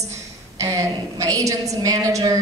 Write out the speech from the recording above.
and my agents and managers.